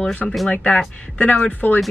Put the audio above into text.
Or something like that, then I would fully be